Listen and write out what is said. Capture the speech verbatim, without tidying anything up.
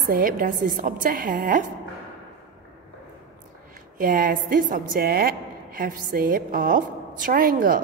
Shape does this object have? Yes, this object have shape of triangle.